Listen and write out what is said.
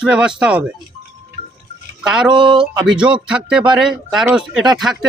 ব্যবস্থা হবে। কারো অভিযোগ থাকতে পারে, কারো এটা থাকতে।